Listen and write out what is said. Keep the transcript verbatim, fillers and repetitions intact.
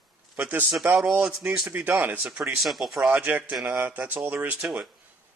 But this is about all that needs to be done. It's a pretty simple project, and uh, that's all there is to it.